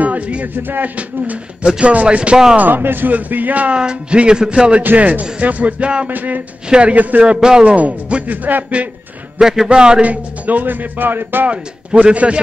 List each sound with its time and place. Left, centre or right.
0.0 s a man's voice: right
0.6 s speech: right
0.9 s speech: right
2.5 s speech: right
3.7 s speech: centre
6.0 s speech: right
7.2 s a man's voice: centre
7.6 s speech: right
9.4 s a man's voice: centre
10.0 s speech: right
11.4 s speech: right